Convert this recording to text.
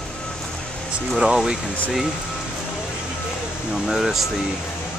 See what all we can see. You'll notice the